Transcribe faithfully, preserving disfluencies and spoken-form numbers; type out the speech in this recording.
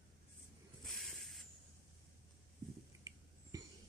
(no speech)